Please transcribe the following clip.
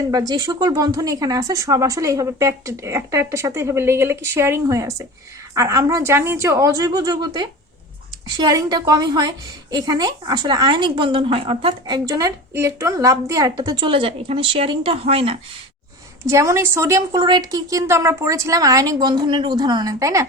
বা যে সকল বন্ধন এখানে আছে সব আসলে এইভাবে প্যাকড, একটা একটার সাথে এইভাবে লেগে লেগে শেয়ারিং হয়ে আছে। আর আমরা জানি যে অজৈব জগতে শেয়ারিংটা কমই হয়, এখানে আসলে আয়নিক বন্ধন হয়, অর্থাৎ একজনের ইলেকট্রন লাফ দিয়ে আরেকটাতে চলে যায়, এখানে শেয়ারিংটা হয় না। যেমন এই সোডিয়াম ক্লোরাইড কি কিন্তু আমরা পড়েছিলাম আয়নিক বন্ধনের উদাহরণে, তাই না?